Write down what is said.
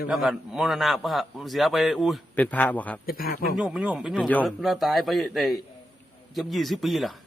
แล้วก็มรณะภาพเสียไปอุ้ย เป็นพระบ่ครับ เป็นพระ เป็นโยมเป็นโยมเป็นโยม เป็นโยม แล้วตายไปได้เกือบ20 ปีละ